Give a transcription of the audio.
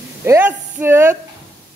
Yes.